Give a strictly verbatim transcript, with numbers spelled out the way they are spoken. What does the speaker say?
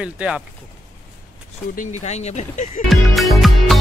मिलते हैं आपको। शूटिंग दिखाएंगे।